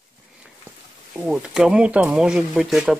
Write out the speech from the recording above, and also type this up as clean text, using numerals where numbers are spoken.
Вот, кому-то, может быть, это